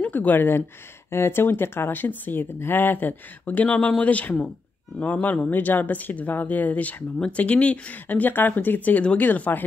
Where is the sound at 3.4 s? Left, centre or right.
Left.